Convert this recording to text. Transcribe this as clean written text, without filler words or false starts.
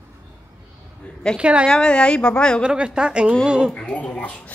Es que la llave de ahí, papá, yo creo que está en un... En otro mazo.